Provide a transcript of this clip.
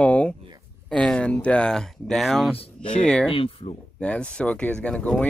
And down here, inflow. That's okay. It's gonna go.